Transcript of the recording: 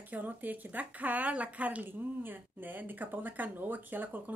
Aqui eu anotei aqui da Carla, Carlinha, né, de Capão da Canoa, que ela colocou.